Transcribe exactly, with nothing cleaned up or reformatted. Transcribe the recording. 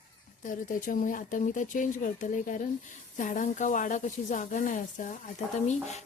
तर त्याच्यामुळे आता मी त्या चेंज करतले, कारण झाडांका वाडा कशी जागा नाही असा. आता तर मी.